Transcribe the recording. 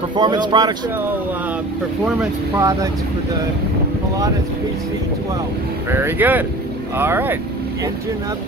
Performance products? We sell performance products for the Pilatus PC-12. Very good. All right. Engine.